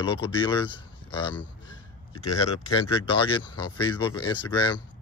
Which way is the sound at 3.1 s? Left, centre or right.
Centre.